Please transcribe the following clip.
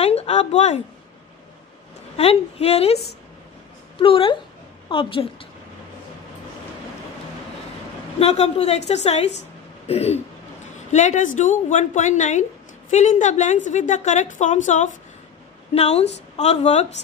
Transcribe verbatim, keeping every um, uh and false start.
A boy, and here is plural object. Now come to the exercise. Let us do one point nine. Fill in the blanks with the correct forms of nouns or verbs.